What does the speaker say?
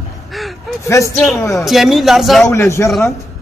Vestiaire. Tu as mis l'argent. Là où les joueurs rentrent.